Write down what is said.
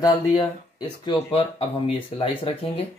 डाल दिया। इसके ऊपर अब हम ये स्लाइस रखेंगे।